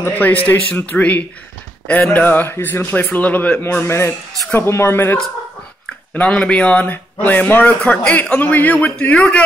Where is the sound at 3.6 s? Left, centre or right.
Left.